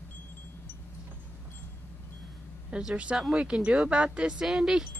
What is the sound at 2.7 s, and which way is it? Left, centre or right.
Speech, centre.